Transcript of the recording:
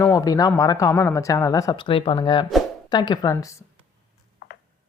அப்படின்னா மறக்காமல் நம்ம சேனலை சப்ஸ்கிரைப் பண்ணுங்கள். Thank you friends.